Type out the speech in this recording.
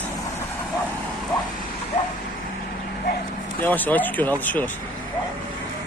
Yavaş yavaş çıkıyor, alışıyorlar.